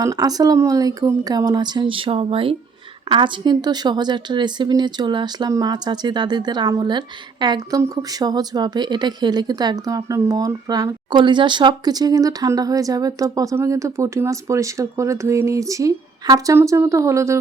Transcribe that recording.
আসসালামু আলাইকুম, কেমন আছেন সবাই? আজ কিন্তু সহজ একটা রেসিপি নিয়ে চলে আসলাম, মা চাচি দাদিদের আমলের একদম খুব সহজভাবে। এটা খেলে কিন্তু একদম আপনার মন প্রাণ কলিজা সব কিছুই কিন্তু ঠান্ডা হয়ে যাবে। তো প্রথমে কিন্তু পুঁটি মাছ পরিষ্কার করে ধুয়ে নিয়েছি। হাফ চামচের মতো হলুদের।